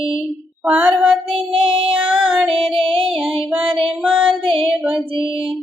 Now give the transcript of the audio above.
પાર્વતીને આણે રે આવ્યા રે મહાદેવજી.